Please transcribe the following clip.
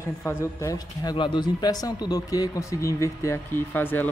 A gente fazer o teste, reguladorzinho de pressão, tudo ok, consegui inverter aqui e fazer ela.